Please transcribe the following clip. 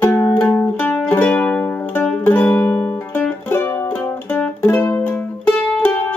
(no speech)